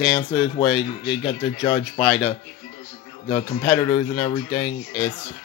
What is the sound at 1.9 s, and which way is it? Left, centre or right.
Speech, centre.